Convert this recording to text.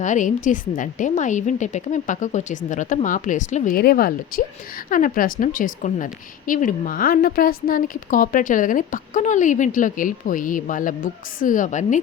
గారు ఏం చేసిందంటే, మా ఈవెంట్ అయిపోయాక మేము పక్కకు వచ్చేసిన తర్వాత మా ప్లేస్లో వేరే వాళ్ళు వచ్చి అన్నప్రాసనం చేసుకుంటున్నారు. ఈవిడ మా అన్నప్రాసనానికి కోఆపరేట్ చేయలేదు, కానీ పక్కన వాళ్ళ ఈవెంట్లోకి వెళ్ళిపోయి వాళ్ళ బుక్స్ అవన్నీ.